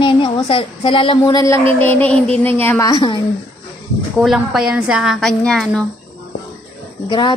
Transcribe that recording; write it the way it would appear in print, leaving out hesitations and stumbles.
Nene, oh, sa lalamunan lang ni Nene, hindi na niya kulang pa yan sa kanya, no? Grabe.